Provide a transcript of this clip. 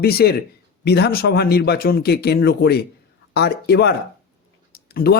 বিধানসভা নির্বাচনকে কেন্দ্র করে। আর এবার দু